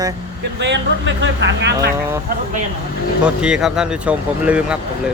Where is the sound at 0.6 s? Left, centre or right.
Right.